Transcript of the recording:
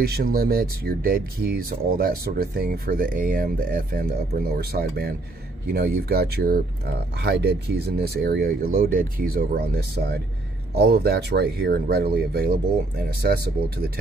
Limits, your dead keys, all that sort of thing for the AM, the FM, the upper and lower sideband. You know, you've got your high dead keys in this area, your low dead keys over on this side. All of that's right here and readily available and accessible to the